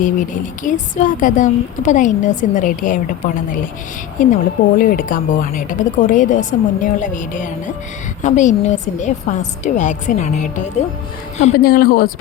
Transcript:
വീഡിയോയിലേക്ക് സ്വാഗതം. അപ്പോൾ അതാ ഇന്നോസ് ഇന്ന് റെഡിയായി ഇവിടെ പോകണമെന്നല്ലേ. ഇന്ന് നമ്മൾ പോളിയോ എടുക്കാൻ പോവാണ് കേട്ടോ. അപ്പോൾ ഇത് കുറേ ദിവസം മുന്നേ ഉള്ള വീഡിയോ ആണ്. അപ്പോൾ ഇന്നോസിന്റെ ഫസ്റ്റ് വാക്സിനാണ് കേട്ടോ ഇത്. അപ്പോൾ ഞങ്ങൾ.